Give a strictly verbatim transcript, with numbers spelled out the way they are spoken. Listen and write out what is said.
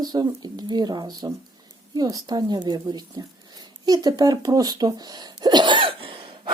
Разом і дві разом. І остання виворітня. І тепер просто.